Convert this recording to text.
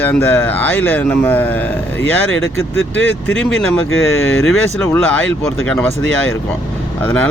அந்த ஆயிலை நம்ம ஏர் எடுத்துட்டு திரும்பி நமக்கு ரிவேர்ஸில் உள்ள ஆயில் போகிறதுக்கான வசதியாக இருக்கும். அதனால்.